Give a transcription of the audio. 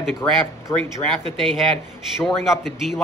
The great draft that they had, shoring up the D-line.